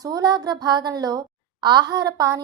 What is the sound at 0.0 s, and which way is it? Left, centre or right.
A woman's voice, centre.